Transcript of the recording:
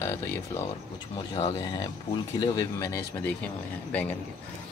तो ये फ्लावर कुछ मुरझा गए हैं, फूल खिले हुए भी मैंने इसमें देखे हुए हैं बैंगन के।